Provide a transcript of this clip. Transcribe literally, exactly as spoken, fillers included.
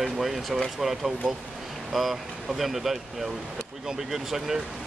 Same way, and so that's what I told both uh, of them today. You know, if we're gonna be good in secondary,